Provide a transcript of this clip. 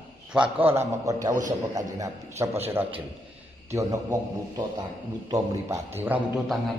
Faqala maka dawuh sapa Kanjeng Nabi, sapa si rajul. Diono wong buta mripate, ora buta tangan.